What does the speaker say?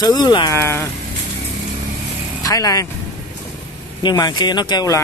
Xứ là Thái Lan, nhưng mà kia nó kêu là.